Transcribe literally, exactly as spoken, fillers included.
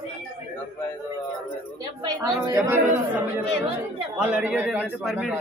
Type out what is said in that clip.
వాళ్ళు అడిగేది ఏంటంటే పర్మనెంట్.